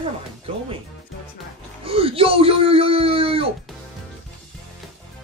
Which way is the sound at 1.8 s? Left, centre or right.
Centre.